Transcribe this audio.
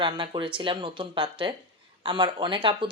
রান্না করেছিলাম নতুন পাত্রে। আমার অনেক আপু।